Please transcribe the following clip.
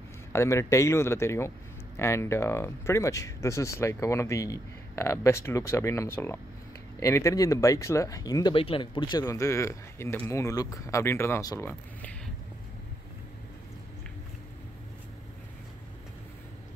அதேமாதிரி டெய்லும் இதில் தெரியும். And pretty much this is like one of the best looks அப்படின்னு நம்ம சொல்லலாம். எனக்கு தெரிஞ்சு இந்த பைக்கில் எனக்கு பிடிச்சது வந்து இந்த 3 லுக் அப்படின்றத நான் சொல்லுவேன்.